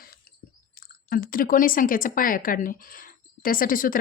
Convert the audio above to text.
आता त्रिकोणी संख्येचा पाया काढणे, त्यासाठी सूत्र.